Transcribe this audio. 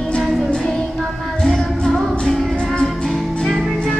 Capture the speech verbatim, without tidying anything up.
As a ring on my little cold finger, I never know.